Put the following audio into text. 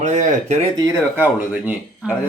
നമ്മൾ ചെറിയ തീരെ വെക്കാവുള്ളൂ ഇത് ഇനി. കാരണം.